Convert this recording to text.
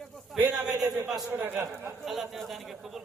বেনামে দিয়েছে 500 টাকা। আল্লাহ তাআলা দানকে কবুল।